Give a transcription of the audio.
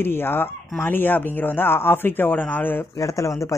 Nigeria, Mallya அப்படிங்கிற வந்து ஆஃப்ரிக்காவோட நாலு இடத்துல வந்து.